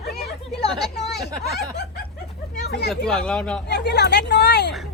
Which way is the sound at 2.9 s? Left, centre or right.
Centre.